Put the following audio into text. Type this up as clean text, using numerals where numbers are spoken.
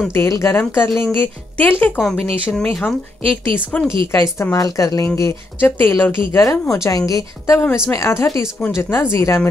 तेल गरम कर लेंगे। तेल के कॉम्बिनेशन में हम 1 टीस्पून घी का इस्तेमाल कर लेंगे। जब तेल और घी गरम हो जाएंगे तब हम इसमें आधा टीस्पून जितना जीरा।